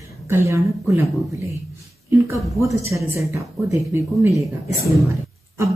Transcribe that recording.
कल्याणक गुलाबवलेह, इनका बहुत अच्छा रिजल्ट आपको देखने को मिलेगा इस बीमारी। अब।